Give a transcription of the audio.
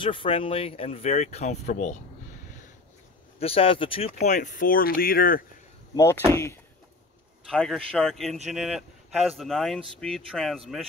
User-friendly and very comfortable. This has the 2.4 liter multi Tigershark engine in it, has the 9-speed transmission.